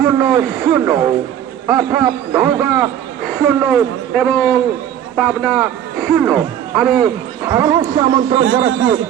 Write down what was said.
0-0, অর্থাৎ নওগাঁ 0 এবং পাবনা 0। আমি ধারাভাষ্যে আমন্ত্রণ জানাচ্ছি।